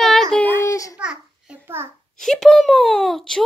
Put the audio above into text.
Kardeş. Hipo mu? Çok.